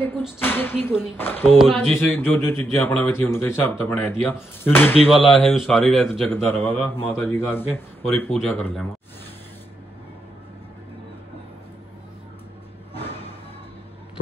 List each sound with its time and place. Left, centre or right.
0.0 s speech: centre
12.9 s music: centre